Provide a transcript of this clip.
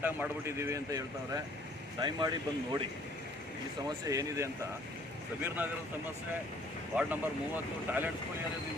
ಮಾಡ್ಬಿಟ್ಟಿದ್ದೀವಿ ಅಂತ ಹೇಳ್ತಾವ್ರೆ. ದಯಮಾಡಿ ಬಂದು ನೋಡಿ ಈ ಸಮಸ್ಯೆ ಏನಿದೆ ಅಂತ. ಸಬೀರ್ ನಗರದ ಸಮಸ್ಯೆ, ward number 30 toilet school ಏರಿಯಾದಿಂದ.